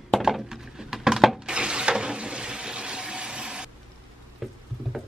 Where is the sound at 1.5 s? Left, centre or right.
Right.